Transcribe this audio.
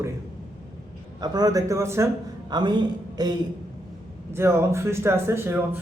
আপনারা দেখতে পাচ্ছেন আমি এই যে অন সুইচটা আছে সেই অন।